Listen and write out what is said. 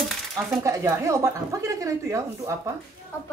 Asam kayak jahe obat apa kira-kira itu ya? Untuk apa?